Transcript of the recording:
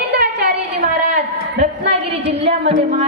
रवींद्राचार्यजी महाराज रत्नागिरी जिल्ह्यामध्ये.